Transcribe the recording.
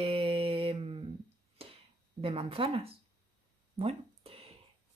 De manzanas. Bueno.